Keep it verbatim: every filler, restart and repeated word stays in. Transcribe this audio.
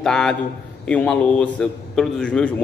Em uma louça, todos os meus.